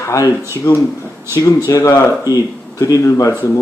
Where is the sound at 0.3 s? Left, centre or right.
Right.